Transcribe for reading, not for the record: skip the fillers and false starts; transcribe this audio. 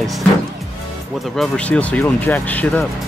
With a rubber seal so you don't jack shit up.